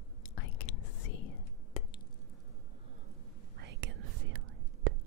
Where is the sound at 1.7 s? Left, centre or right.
Left.